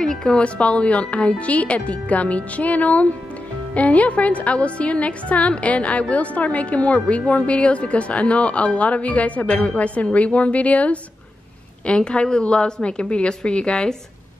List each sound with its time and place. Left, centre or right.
0.0 s a woman's voice: centre
0.6 s a woman's voice: left